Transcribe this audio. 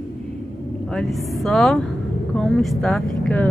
Olha só como está ficando.